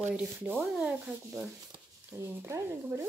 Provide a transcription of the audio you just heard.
Рифленое, как бы. Я неправильно говорю?